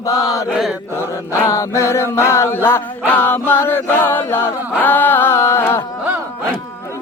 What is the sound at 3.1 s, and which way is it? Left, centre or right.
Chant, left.